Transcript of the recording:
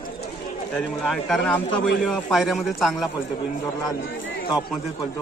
त्याच्यामुळे आणि कारण आमचा बैल पायऱ्यामध्ये चांगला पळतो, बिंदोरला टॉपमध्ये पळतो.